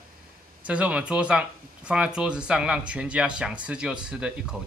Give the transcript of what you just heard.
这是我们桌上放在桌子上，让全家想吃就吃的一口。